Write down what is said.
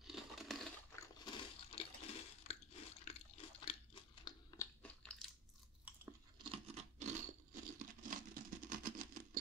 (no speech)